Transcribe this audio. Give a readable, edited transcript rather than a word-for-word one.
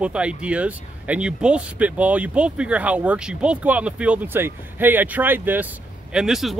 With ideas, and you both spitball, you both figure out how it works, you both go out in the field and say, hey, I tried this, and this is